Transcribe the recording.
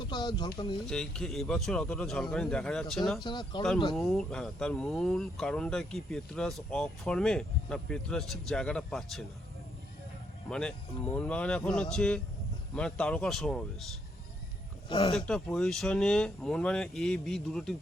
অতটা ঝলকানি। আচ্ছা, এবছর অতটা ঝলকানি দেখা যাচ্ছে না। তার মূল কারণটা কি পেত্রাস অফ ফর্মে, না পেত্রাস ঠিক জায়গাটা পাচ্ছে না? মানে মোহনবাগান এখন হচ্ছে মানে তারকা সমাবেশ, প্রত্যেকটা পজিশনে মোহনবাগানের এ বি দুটো টিম।